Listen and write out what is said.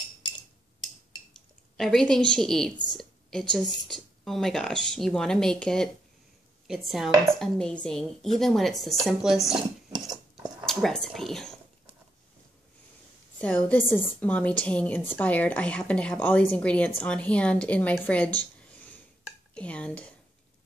Everything she eats, it just, oh my gosh, you want to make it. It sounds amazing, even when it's the simplest recipe. So this is Mommy Tang inspired. I happen to have all these ingredients on hand in my fridge, and